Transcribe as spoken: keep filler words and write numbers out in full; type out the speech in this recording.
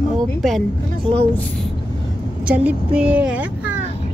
Open, close. Jollibee. Ah.